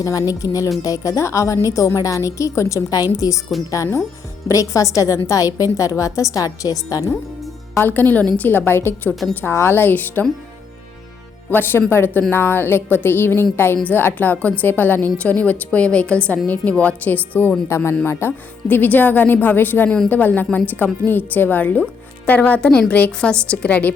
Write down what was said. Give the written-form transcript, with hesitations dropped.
అవన్నీ గిన్నెలు ఉంటాయి కదా, అవన్నీ తోమడానికి కొంచెం టైం తీసుకుంటాను. బ్రేక్ఫాస్ట్ అదంతా అయిపోయిన తర్వాత స్టార్ట్ చేస్తాను. బాల్కనీలో నుంచి ఇలా బయటకు చూడటం చాలా ఇష్టం. వర్షం పడుతున్నా లేకపోతే ఈవినింగ్ టైమ్స్ అట్లా కొంతసేపు అలా నించొని వచ్చిపోయే వెహికల్స్ అన్నిటిని వాచ్ చేస్తూ ఉంటామన్నమాట. దివిజ కానీ భవేష్ కానీ ఉంటే వాళ్ళు నాకు మంచి కంపెనీ ఇచ్చేవాళ్ళు. తర్వాత నేను బ్రేక్ఫాస్ట్కి రెడీ.